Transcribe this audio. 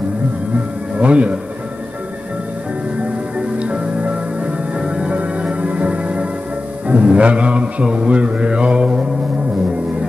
Oh, yeah. And I'm so weary all.